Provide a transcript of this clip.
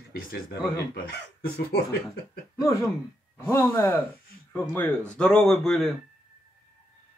Если здоровье позволит. Ну, в общем, главное, чтобы мы здоровы были.